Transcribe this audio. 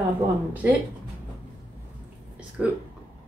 Par rapport à mon pied, est-ce que...